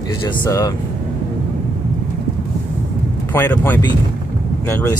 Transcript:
It's just point A to point B. Nothing really.